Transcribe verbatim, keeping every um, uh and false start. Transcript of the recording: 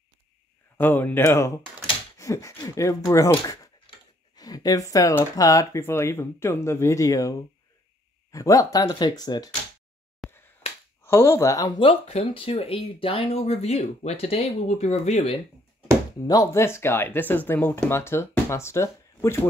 Oh no. It broke. It fell apart before I even done the video. Well, time to fix it. Hello there, and welcome to a dino review, where today we will be reviewing not this guy. This is the Motormaster, Master, which